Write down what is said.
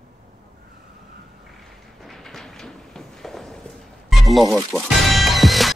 الله أكبر.